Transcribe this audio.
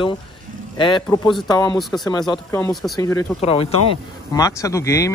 Então, é proposital a música ser mais alta porque é uma música sem direito autoral. Então, o Max é do game.